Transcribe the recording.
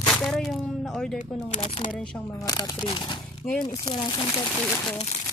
Pero yung na-order ko nung last, meron siyang mga pa-free. Ngayon is wala siyang pa-free ito.